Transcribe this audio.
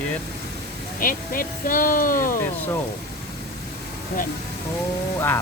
เอสเปรสโซ่ เอสเปรสโซ่ เพื่อน โอ้ อ้า